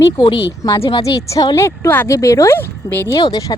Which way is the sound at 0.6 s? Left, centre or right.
Left.